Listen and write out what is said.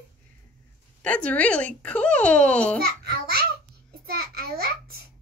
That's really cool. Is that Owlet? Is that Owlet?